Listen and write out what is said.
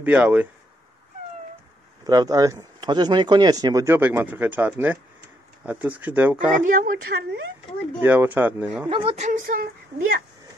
Biały. Prawda? Ale chociaż mu niekoniecznie, bo dziobek ma trochę czarny. A tu skrzydełka. Ale biało-czarny? Biało-czarny, no. No bo tam są.